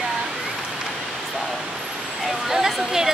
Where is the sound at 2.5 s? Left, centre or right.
Centre.